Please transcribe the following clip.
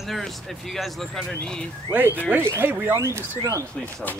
There's, if you guys look underneath. Wait, wait, hey, we all need to sit on it. Please tell me.